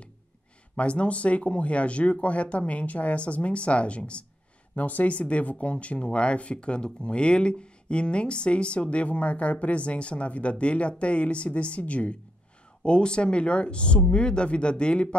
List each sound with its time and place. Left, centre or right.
0.7 s speech: left